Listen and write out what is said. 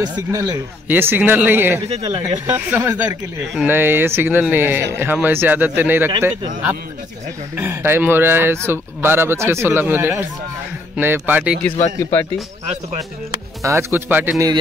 Signal है। ये signal नहीं है। चला गया। समझदार के लिए। नहीं, ये सिग्नल नहीं है, हम ऐसी आदतें नहीं रखते। टाइम हो रहा है 12:16। नहीं, पार्टी किस बात की पार्टी? आज तो पार्टी। आज कुछ पार्टी नहीं।